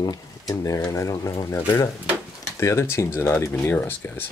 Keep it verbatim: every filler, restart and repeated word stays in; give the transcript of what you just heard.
In there, and I don't know. Now they're not. The other teams are not even near us, guys.